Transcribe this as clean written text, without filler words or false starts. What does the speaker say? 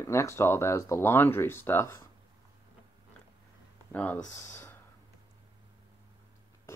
Next to all that is the laundry stuff. Now this.